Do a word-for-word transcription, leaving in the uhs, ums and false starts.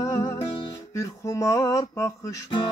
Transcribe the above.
Bir xumar baxışla.